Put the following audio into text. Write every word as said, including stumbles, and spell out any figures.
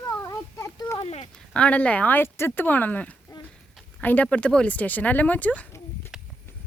ആണല്ലേ? ആ അറ്റത്ത് പോണെന്ന്. അതിന്റെ അപ്പുറത്ത് പോലീസ് സ്റ്റേഷൻ അല്ലേ മോച്ചു?